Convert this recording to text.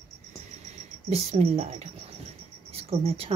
बिस्मिल्लाह। इसको मैं छान।